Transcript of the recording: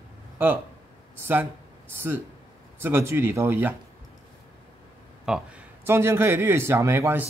2、3、4，这个距离都一样。哦，中间可以略小没关系。